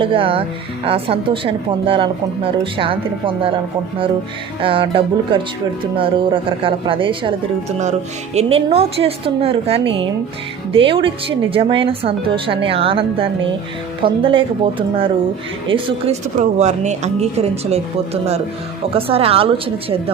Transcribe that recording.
సంతోషాన్ని పొందాలనుకుంటున్నారు, శాంతిని పొందాలనుకుంటున్నారు, డబ్బులు ఖర్చు పెడుతున్నారు, రకరకాల ప్రదేశాలు తిరుగుతున్నారు, ఎన్నెన్నో చేస్తున్నారు. కానీ దేవుడిచ్చే నిజమైన సంతోషాన్ని, ఆనందాన్ని పొందలేకపోతున్నారు. యేసుక్రీస్తు ప్రభు వారిని అంగీకరించలేకపోతున్నారు. ఒకసారి ఆలోచన చేద్దాం.